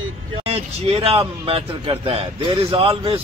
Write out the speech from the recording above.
चेहरा मैटर करता है। There is always.